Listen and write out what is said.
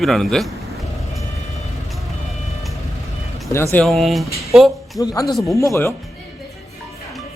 이라는데? 안녕하세요. 어? 여기 앉아서 못 먹어요?